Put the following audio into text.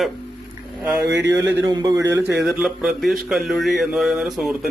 വീഡിയോയിൽ ഇതിനു മുമ്പ് വീഡിയോയിൽ ചെയ്തിട്ടുള്ള പ്രതീഷ് കല്ലുഴി എന്ന് പറയുന്ന ഒരു സുഹൃത്ത്.